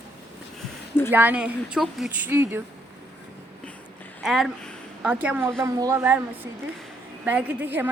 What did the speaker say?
Yani çok güçlüydü. Eğer hakem orada mola vermeseydi belki de Kemal.